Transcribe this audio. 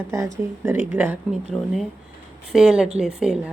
માતાજી દરેક ગ્રાહક મિત્રોને. સેલ એટલે સેલ.